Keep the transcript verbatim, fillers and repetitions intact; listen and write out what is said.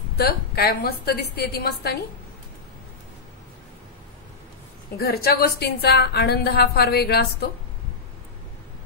तर काय मस्त दिसते ती मस्तानी. घरच्या गोष्टींचा आनंद हा फार वेगळा असतो.